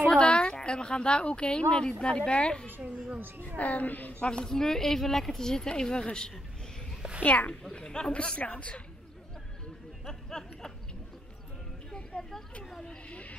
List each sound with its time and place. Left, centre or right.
0.1 s a sound: left
0.6 s speech: left
3.2 s a woman's voice: right
3.5 s a woman's voice: left
4.1 s speech: left
7.2 s a woman's voice: left
7.7 s a woman's voice: left
10.0 s a sound: centre
12.2 s a sound: centre
13.1 s horse: left